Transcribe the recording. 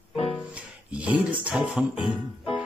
Jedes Teil von ihm.